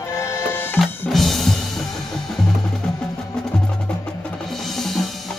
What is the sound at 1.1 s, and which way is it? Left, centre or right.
Music, centre.